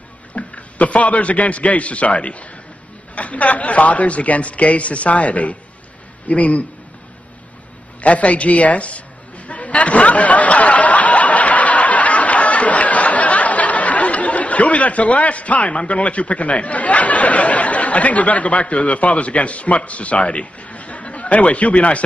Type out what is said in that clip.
The Fathers Against Gay Society. Fathers Against Gay Society? You mean FAGS? Hubie, that's the last time I'm going to let you pick a name. I think we better go back to the Fathers Against Smut Society. Anyway, Hubie and I